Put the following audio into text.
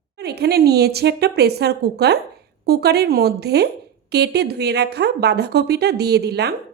এখানে নিয়েছি একটা প্রেসার কুকার। কুকারের মধ্যে কেটে ধুয়ে রাখা বাঁধাকপিটা দিয়ে দিলাম।